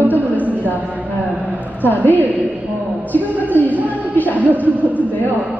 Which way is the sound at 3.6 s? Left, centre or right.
Left.